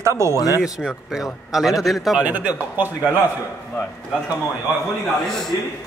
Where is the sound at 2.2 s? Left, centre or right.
Right.